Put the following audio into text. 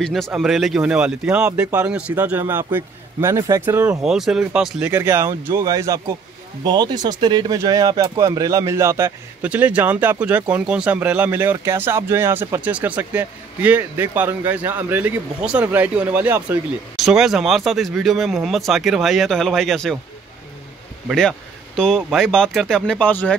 Business अम्ब्रेले की होने वाली थी। यहाँ आप देख पा रहे होंगे सीधा जो है मैं आपको एक मैन्युफैक्चरर और होलसेलर के पास लेकर के आया हूँ, जो गाइज आपको बहुत ही सस्ते रेट में जो है यहाँ पे आपको अम्ब्रेला मिल जाता है। तो चलिए जानते हैं आपको जो है कौन कौन सा अम्ब्रेला मिलेगा और कैसे आप जो है यहाँ से परचेस कर सकते हैं। तो ये देख पा रहे होंगे गाइज यहाँ अम्ब्रेले की बहुत सारी वैरायटी होने वाली है आप सभी के लिए। सो गाइज हमारे साथ इस वीडियो में मोहम्मद साकिर भाई हैं। तो हेलो भाई, कैसे हो? बढ़िया। तो भाई बात करते हैं अपने पास जो है।